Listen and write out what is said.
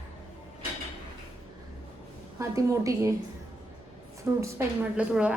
हा, ती मोठी घे. फ्रूट्स पाहिजे म्हटलं थोडं.